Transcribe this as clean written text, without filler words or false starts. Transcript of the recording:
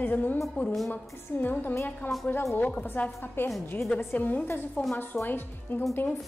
Analisando uma por uma, porque senão também vai ficar uma coisa louca, você vai ficar perdida, vai ser muitas informações, então tem um